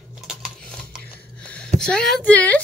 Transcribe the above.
So I got this.